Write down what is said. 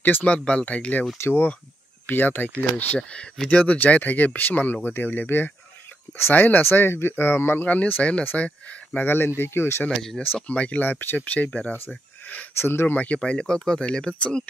Kismat bhal thakile uthibo, biya thakile hoise. Video tu jai thake bishi manu logote hoile bi. Sai nasai, manu khan he sai nasai. Nagaland te ki hoise najane, sob maiki la piche piche bera ase. Sundur maiki paile kot kot hoile bi chung.